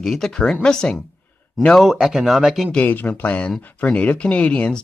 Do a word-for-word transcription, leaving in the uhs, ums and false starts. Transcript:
The current missing. No economic engagement plan for Native Canadians.